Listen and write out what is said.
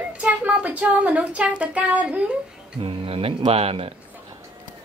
ចេះមកបញ្ចូលមនុស្សចាស់ទៅកើត អាហ្នឹងបាន។